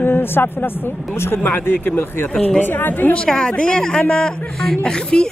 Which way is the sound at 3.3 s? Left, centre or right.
Centre.